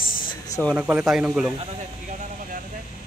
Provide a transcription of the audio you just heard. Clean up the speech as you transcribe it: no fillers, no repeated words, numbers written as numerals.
So nagpalit tayo ng gulong. Ano sir? Ikaw na naman sir?